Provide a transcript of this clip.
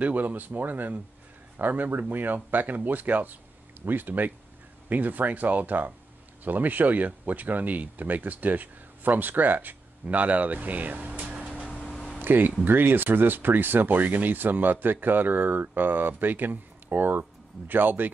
Do with them this morning, and I remembered, you know, back in the Boy Scouts, we used to make beans and franks all the time. So let me show you what you're going to need to make this dish from scratch, not out of the can. Okay, ingredients for this pretty simple. You're going to need some thick cut or bacon or jowl bacon.